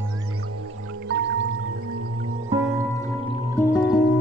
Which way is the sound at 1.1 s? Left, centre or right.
Right.